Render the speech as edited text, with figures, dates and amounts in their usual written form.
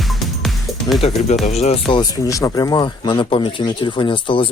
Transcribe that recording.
Ну і так, ребята, вже осталась фінішна пряма. У мене пам'яті на телефоні осталось.